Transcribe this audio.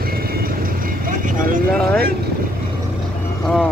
Alay. Oh.